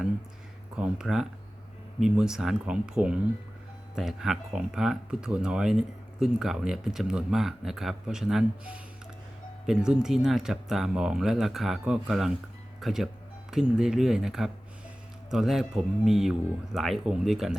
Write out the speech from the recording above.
ของพระ มีมวลสารของผง แตกหักของพระพุทโธน้อยรุ่นเก่าเนี่ยเป็นจำนวนมากนะครับ เพราะฉะนั้น เป็นรุ่นที่น่าจับตามองและราคาก็กำลังขยับขึ้นเรื่อยๆนะครับ ตอนแรกผมมีอยู่หลายองค์ด้วยกัน